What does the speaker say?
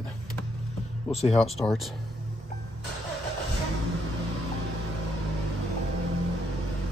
We'll see how it starts.